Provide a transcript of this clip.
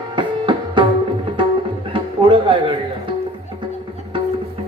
पुढं काय घडलं?